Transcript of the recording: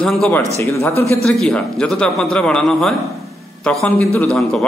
রোধাঙ্ক বাড়ছে। কিন্তু ধাতুর ক্ষেত্রে কি হয়, যত তাপমাত্রা বাড়ানো হয় তখন কিন্তু রোধাঙ্ক।